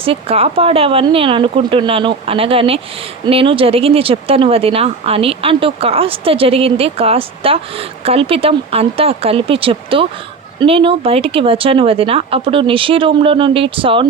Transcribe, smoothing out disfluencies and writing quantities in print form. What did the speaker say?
కాపాడావని నేను అనుకుంటున్నాను అనగానే, నేను జరిగింది చెప్తాను వదిన అని అంటూ కాస్త జరిగింది కాస్త కల్పితం అంతా కలిపి చెప్తూ నేను బయటికి వచ్చాను వదిన. అప్పుడు నిషి రూమ్లో నుండి సౌండ్.